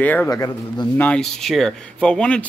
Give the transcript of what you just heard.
I got the nice chair. If I wanted